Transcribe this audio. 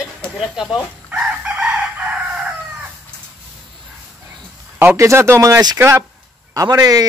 Kabirat ka ba? Okay sa to mga scrap. Amo ni.